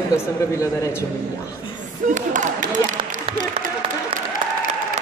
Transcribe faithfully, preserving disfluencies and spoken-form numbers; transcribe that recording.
Ko sem rabila, da rečem ja. Ja.